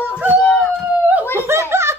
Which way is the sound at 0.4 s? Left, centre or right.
Centre.